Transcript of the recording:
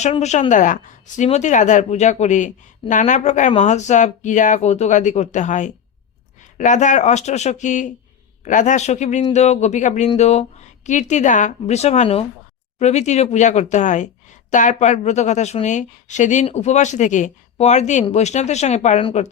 বসনভূষণ দ্বারা শ্রীমতী রাধার পূজা করে নানা প্রকার মহোৎসব, ক্রীড়া, কৌতুকাদি করতে হয়। রাধার অষ্টসখী, রাধার সখীবৃন্দ, গোপিকাবৃন্দ, কীর্তিদা, বৃষভানু প্রভৃতিরও পূজা করতে হয়। তারপর ব্রতকথা শুনে সেদিন উপবাসী থেকে পরদিন বৈষ্ণবদের সঙ্গে পালন করতে।